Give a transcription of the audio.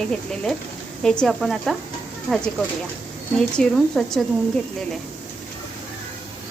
घेतलेले आहेत. ह्याची आपण आता भाजी करूया. मी हे चिरून स्वच्छ धुवून घेतलेले आहे.